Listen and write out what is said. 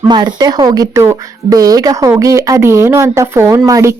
ಮರ್ತೆ ಹೋಗಿತ್ತು. ಬೇಗ ಹೋಗಿ ಅದೇನು ಅಂತ ಫೋನ್ ಮಾಡಿ.